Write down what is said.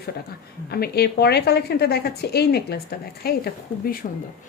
টাকা। আমি এর পরের কালেকশনটা দেখাচ্ছি, এই নেকলেসটা দেখাই, এটা খুবই সুন্দর।